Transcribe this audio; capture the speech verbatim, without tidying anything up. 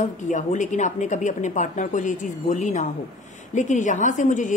किया हो, लेकिन आपने कभी अपने पार्टनर को ये चीज़ बोली ना हो। लेकिन यहाँ से मुझे ये।